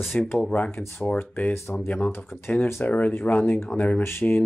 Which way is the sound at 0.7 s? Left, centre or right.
Left.